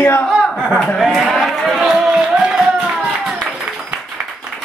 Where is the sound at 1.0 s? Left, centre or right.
Centre.